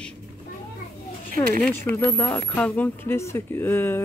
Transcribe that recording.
Şöyle şurada da Calgon kireç.